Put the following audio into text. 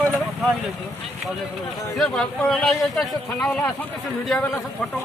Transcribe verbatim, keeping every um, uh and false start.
ସେ ବାଲା ହେଇଯାଇଛି, ସେ ଥାନା ବାଲା ଆସନ୍ତୁ, ସେ ମିଡ଼ିଆ ବାଲା ସବୁ ଫଟୋ।